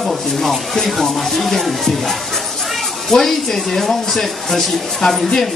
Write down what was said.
目前吼，去看嘛是已经有得啦。唯一一个方式就是下面顶。